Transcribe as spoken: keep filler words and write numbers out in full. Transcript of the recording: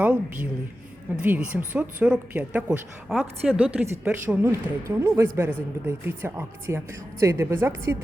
Білий. дві тисячі вісімсот сорок п'ять. Також акція до тридцять першого нуль третього. Ну, весь березень буде йти ця акція. Це йде без акції.